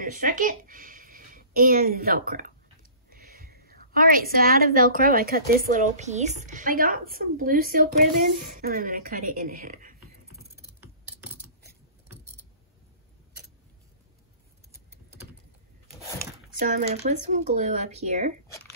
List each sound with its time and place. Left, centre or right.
0.0 s a woman's voice: right
10.5 s typing: centre
16.5 s speech: right